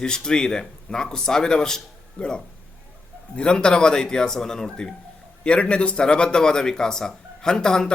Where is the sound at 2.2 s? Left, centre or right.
Left.